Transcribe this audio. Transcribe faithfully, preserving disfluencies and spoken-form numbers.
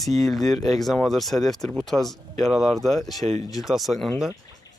Siğildir, egzamadır, sedeftir, bu tarz yaralarda, şey cilt hastalıklarında.